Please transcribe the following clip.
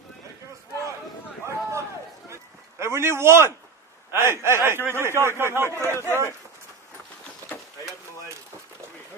Hey, give us one. Hey, we need one. Hey, can we get come help clear this room? I got the Malaysian.